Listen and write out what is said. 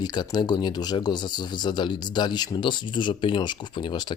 Delikatnego, niedużego, za co daliśmy dosyć dużo pieniążków, ponieważ.